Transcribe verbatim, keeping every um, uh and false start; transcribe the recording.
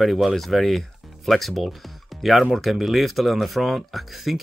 Very well, it's very flexible. The armor can be lifted on the front. I think.